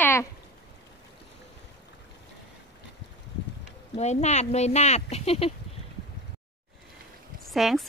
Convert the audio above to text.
หน่วยนาด หน่วยนาด แสงส